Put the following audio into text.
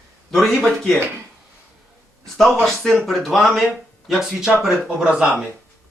Дорогі батьки, став ваш син перед вами, як свіча перед образами.